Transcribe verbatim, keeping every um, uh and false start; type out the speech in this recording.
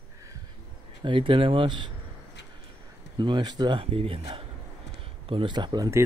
Ahí tenemos nuestra vivienda con nuestras plantitas.